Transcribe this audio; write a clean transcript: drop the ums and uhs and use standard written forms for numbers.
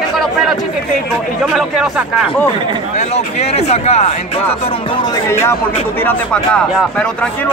Tengo los pelos chiquiticos y yo me lo quiero sacar. Te lo quieres sacar, entonces tú eres un duro de que ya, porque tú tiraste para acá. Ya. Pero tranquilo.